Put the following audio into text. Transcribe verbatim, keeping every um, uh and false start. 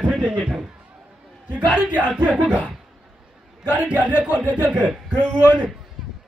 Te de nyetang. Ci gari dia te ku ga. Gari dia de ko de de ke ke woni.